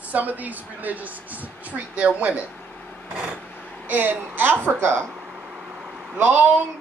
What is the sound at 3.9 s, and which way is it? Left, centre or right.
A woman's voice, right.